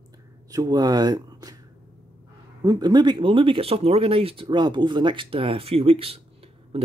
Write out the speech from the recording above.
So we'll maybe get something organised, Rab, over the next few weeks when the